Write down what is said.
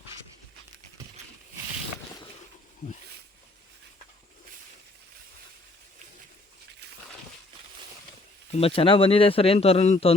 ತುಂಬ ಚೆನ್ನಾಗಿ ಬಂದಿದೆ ಸರ್, ಏನು.